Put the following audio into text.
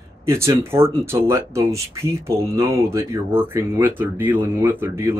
It's important to let those people know that you're working with or dealing with or dealing